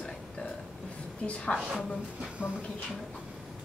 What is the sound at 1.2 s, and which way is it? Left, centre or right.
Speech, left.